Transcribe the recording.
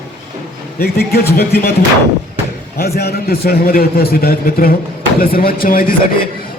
एक दिग्गज व्यक्तिमत्व आज या आनंद सोहळ्यामध्ये उपस्थित आहेत. मित्र, आपल्या सर्वांच्या माहितीसाठी.